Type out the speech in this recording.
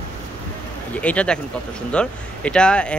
এটা দেখেন কত সুন্দর, এটা।